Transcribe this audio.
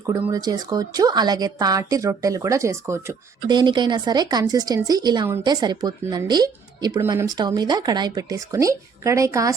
కుడుములు చేసుకోవచ్చు, అలాగే తాటి రొట్టెలు కూడా చేసుకోవచ్చు. దేనికైనా సరే కన్సిస్టెన్సీ ఇలా ఉంటే సరిపోతుందండి. ఇప్పుడు మనం స్టవ్ మీద కడాయి పెట్టేసుకుని కడాయి కాస్త